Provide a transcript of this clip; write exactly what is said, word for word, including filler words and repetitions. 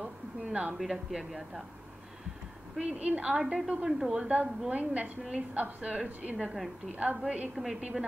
नाम भी रख दिया गया था। फिर in order to control the growing nationalist upsurge in the country, अब एक कमेटी बना।